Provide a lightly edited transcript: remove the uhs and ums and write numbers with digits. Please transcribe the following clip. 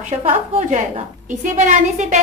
शफाफ हो जाएगा। इसे बनाने से पहले।